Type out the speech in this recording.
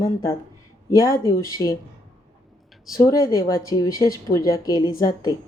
म्हणतात. या दिवशी सूर्यदेवाची विशेष पूजा केली जाते.